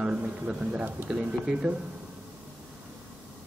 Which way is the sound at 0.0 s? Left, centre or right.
Right.